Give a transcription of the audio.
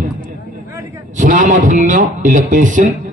ସୁନାମଧନ୍ୟ ଇଲେକ୍ଟ୍ରିସିଆନ।